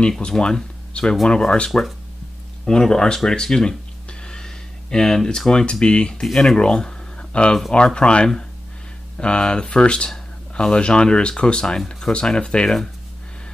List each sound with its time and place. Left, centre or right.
0.4 s speech: centre
1.7 s speech: centre
6.2 s speech: centre